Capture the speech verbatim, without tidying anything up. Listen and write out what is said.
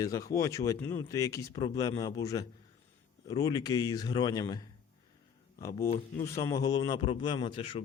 Захвачувати, ну, то якісь проблеми, або вже ролики із гранями. Або, ну, сама головна проблема — це щоб.